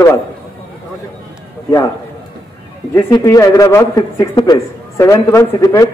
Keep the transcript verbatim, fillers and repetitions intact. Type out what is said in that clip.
Hyderabad. Yeah, G C P Hyderabad sixth place, seventh one Siddipet.